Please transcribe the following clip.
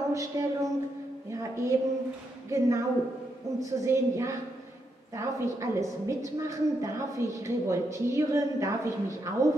Ausstellung, ja eben genau, um zu sehen, ja, darf ich alles mitmachen, darf ich revoltieren, darf ich mich